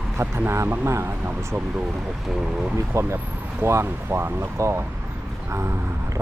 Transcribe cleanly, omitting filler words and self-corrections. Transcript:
พัฒนามากๆนะท่านผู้ชมดูโอ้โหมีความแบบกว้างขวางแล้วก็